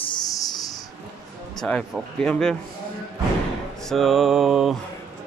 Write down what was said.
Type of BMW. So.